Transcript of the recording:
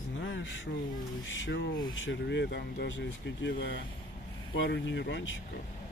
Знаешь, что еще у червей там даже есть какие-то пару нейрончиков.